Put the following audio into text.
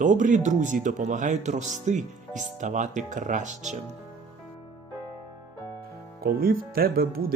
Добрі друзі допомагають рости і ставати кращим. Коли в тебе буде